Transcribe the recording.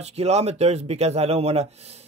Kilometers because I don't want to.